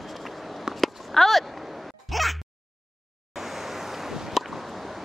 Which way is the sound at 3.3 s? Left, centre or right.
Centre.